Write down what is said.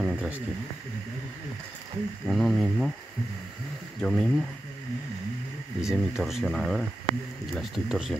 Mientras que uno mismo, yo mismo, hice mi torsionadora y la estoy torsionando.